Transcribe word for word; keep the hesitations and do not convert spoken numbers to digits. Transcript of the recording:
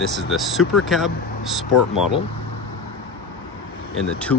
This is the SuperCab Sport model in the two.